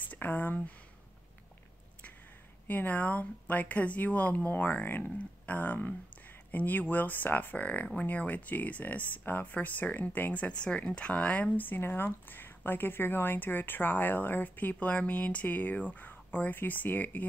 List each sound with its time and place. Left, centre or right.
0.1 s speech: left
2.7 s speech: left